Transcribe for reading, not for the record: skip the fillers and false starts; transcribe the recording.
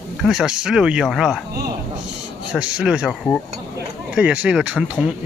跟个小石榴一样是吧？小石榴小壶，这也是一个纯铜。